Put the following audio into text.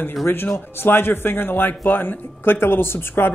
than the original. Slide your finger in the like button, click the little subscribe.